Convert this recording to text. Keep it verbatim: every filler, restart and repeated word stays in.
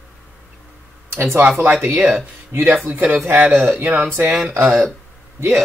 And so I feel like that, yeah, you definitely could have had a, you know what I'm saying? Uh, yeah.